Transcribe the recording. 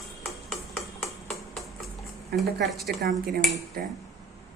நல்லா கரைச்சிட்டு காமிக்கிறேன் உங்கள்கிட்ட.